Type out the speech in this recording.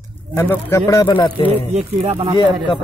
हम लोग कपड़ा बनाते हैं। ये कीड़ा बनाता है।